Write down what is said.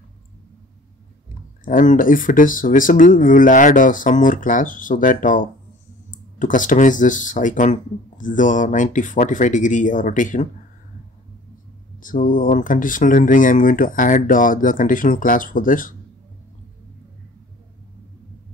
And if it is visible, we will add some more class so that to customize this icon the 90 45 degree rotation. So on conditional rendering, I'm going to add the conditional class for this.